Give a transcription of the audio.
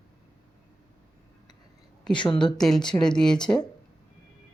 কি সুন্দর তেল ছেড়ে দিয়েছে।